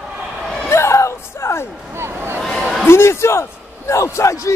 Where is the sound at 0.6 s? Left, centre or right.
Left.